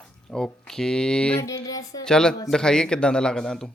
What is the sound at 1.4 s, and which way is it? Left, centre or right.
Music, left.